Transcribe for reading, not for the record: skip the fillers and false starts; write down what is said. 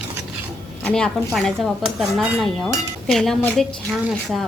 आणि आपण पाण्याचा वापर करणार नाही आहोत. तेलामध्ये छान असा.